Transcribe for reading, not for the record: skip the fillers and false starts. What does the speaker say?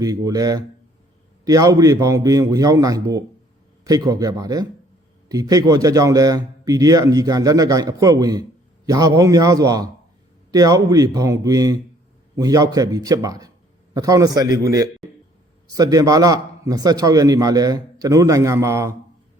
တွေကိုလည်းတရားဥပဒေဘောင်အတွင်းဝင်ရောက်နိုင်ဖို့ဖိတ်ခေါ်ခဲ့ပါတယ်။ဒီဖိတ်ခေါ်ချက်ကြောင့်လည်း PDF အမည်ခံလက်နက်ကိုင်အဖွဲ့ဝင်ရာပေါင်းများစွာတရားဥပဒေဘောင်အတွင်းဝင်ရောက်ခဲ့ပြီးဖြစ်ပါတယ်။2024ခုနှစ်စက်တင်ဘာလ26ရက်နေ့မှာလည်းကျွန်တော်တို့နိုင်ငံမှာ